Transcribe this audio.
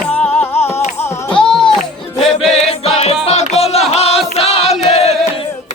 ভেবে কয় পাগল হাসানে।